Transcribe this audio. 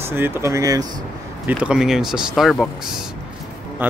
Dito kami ngayon sa Starbucks.